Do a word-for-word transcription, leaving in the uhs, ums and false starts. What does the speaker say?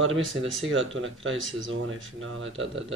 Bar mislim da se igra to na kraju sezone finale, da, da, da.